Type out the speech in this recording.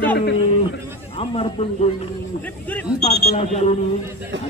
Nomor punggung 14 kali ini.